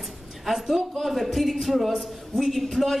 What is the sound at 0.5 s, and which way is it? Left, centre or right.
A woman's voice, centre.